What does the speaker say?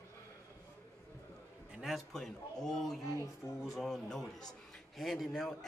And that's putting all you fools on notice. Handing out